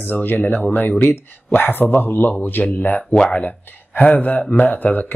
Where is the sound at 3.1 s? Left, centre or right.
Centre.